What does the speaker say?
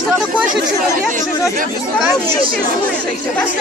Такой же человек живет. Помолчите, слушайте.